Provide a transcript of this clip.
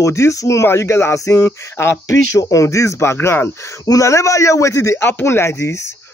This woman you guys are seeing her picture on this background. Una never hear wetin dey happen like this.